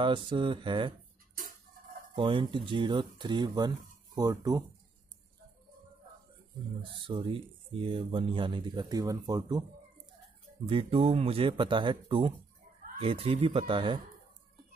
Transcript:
पास है 0.03142, सॉरी ये 1 यहाँ नहीं दिख रहा, 3142। V2 मुझे पता है 2, A3 भी पता है।